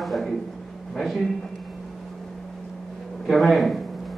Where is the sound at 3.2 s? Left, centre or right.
Centre.